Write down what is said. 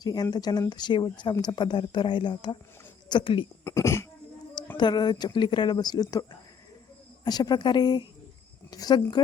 आणि त्याच्यानंतर शेवटचा आमचा पदार्थ राहिला होता चकली. तर चकली करायला बसलो. तो अशा प्रकारे सगळं.